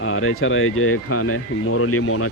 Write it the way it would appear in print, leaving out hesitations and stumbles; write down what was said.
আর এছাড়া এই যে এখানে মোরলি।